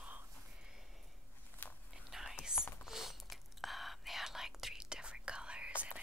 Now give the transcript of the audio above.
And nice. They had like three different colors, and